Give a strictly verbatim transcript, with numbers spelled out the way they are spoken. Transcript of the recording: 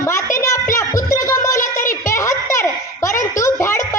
मातेने आपला पुत्र गमावला तरी बेहत्तर, परंतु भ्याड.